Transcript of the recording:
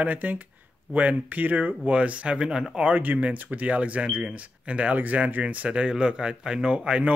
I think, when Peter was having an argument with the Alexandrians, and the Alexandrians said, "Hey, look, I know.